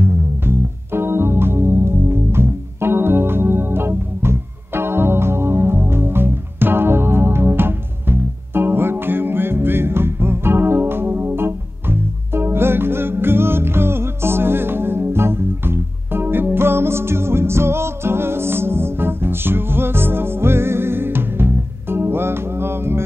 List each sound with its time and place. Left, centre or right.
0.0 s music: right